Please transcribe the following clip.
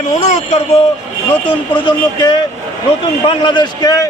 আমি অনুরোধ করব নতুন প্রজন্মকে, নতুন বাংলাদেশকে।